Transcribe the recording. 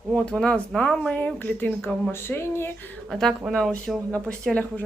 От вона з нами, клітинка в машині, а так вона ось на постелях вже.